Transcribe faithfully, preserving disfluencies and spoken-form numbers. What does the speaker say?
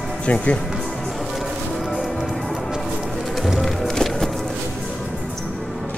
Dzięki.